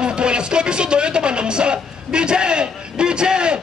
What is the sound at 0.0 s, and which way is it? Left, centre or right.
Music, right.